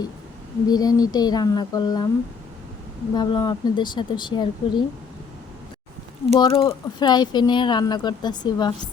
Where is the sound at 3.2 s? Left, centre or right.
Centre.